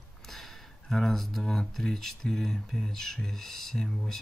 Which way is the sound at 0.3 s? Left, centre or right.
Centre.